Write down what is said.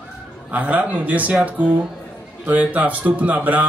A hradnú desiatku, to je tá vstupná brána.